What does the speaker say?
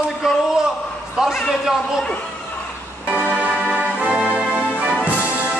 Караула, старший лейтенант Вълков.